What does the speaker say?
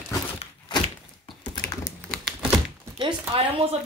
This item was